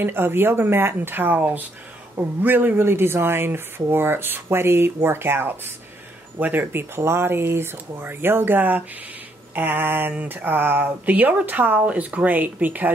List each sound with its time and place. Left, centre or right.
0.0 s speech: right